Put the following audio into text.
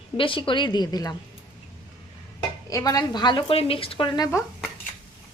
বেশি করেই দিয়ে দিলাম। এবার আমি ভালো করে মিক্সড করে নেব।